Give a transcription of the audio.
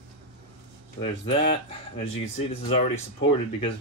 So there's that. And as you can see, this is already supported because